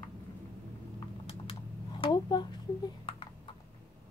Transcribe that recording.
Robloxene.